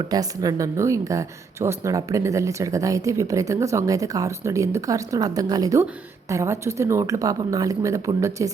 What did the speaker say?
కొట్టేస్తున్నాడు నన్ను. ఇంకా చూస్తున్నాడు, అప్పుడే నిద్రలేచాడు కదా. అయితే విపరీతంగా సొంగ అయితే కారుస్తున్నాడు. ఎందుకు కారుస్తున్నాడు అర్థం కాలేదు. తర్వాత చూస్తే నోట్లు పాపం నాలుగు మీద పుండొచ్చేసి.